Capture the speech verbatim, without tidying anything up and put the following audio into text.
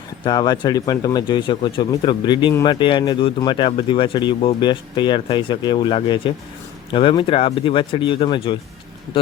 તો આ વાછરડી પણ તમે જોઈ શકો છો મિત્રો. બ્રીડિંગ માટે અને દૂધ માટે આ બધી વાછરડીઓ બહુ બેસ્ટ તૈયાર થઈ શકે એવું લાગે છે. હવે મિત્રો, આ બધી વાછરડીઓ તમે જોઈ તો.